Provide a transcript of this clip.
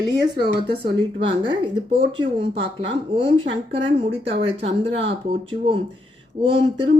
எளிய ஸ்லோகத்தை சொல்லிட்டு வாங்க. இது போற்றி ஓம் பார்க்கலாம். ஓம் சங்கரன் முடித்தவள் சந்திரா போற்றுவோம். ஓம்.